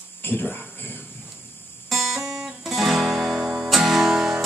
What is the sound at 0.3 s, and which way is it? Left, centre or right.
Speech, left.